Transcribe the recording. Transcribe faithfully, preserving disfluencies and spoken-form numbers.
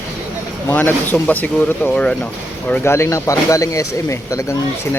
Mga nagsusumba siguro to or ano, or galing ng parang galing S M eh. Talagang sina